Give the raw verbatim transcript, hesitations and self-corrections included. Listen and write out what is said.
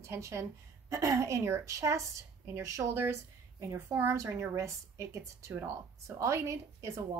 Tension in your chest, in your shoulders, in your forearms, or in your wrists. It gets to it all. So all you need is a wall.